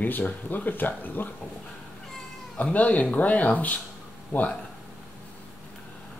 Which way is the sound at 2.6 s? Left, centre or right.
Left.